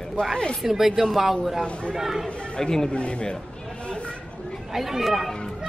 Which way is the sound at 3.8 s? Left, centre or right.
Left.